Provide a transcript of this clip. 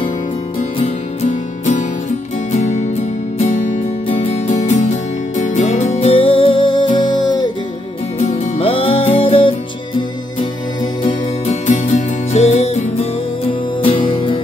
너는 내게 말했지. 샘물.